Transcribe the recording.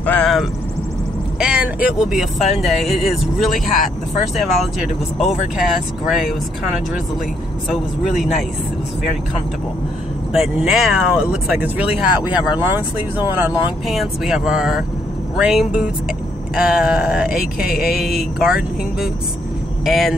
And it will be a fun day. It is really hot. The first day I volunteered, it was overcast, gray. It was kind of drizzly, so it was really nice. It was very comfortable. But now it looks like it's really hot. We have our long sleeves on, our long pants. We have our rain boots, AKA gardening boots. And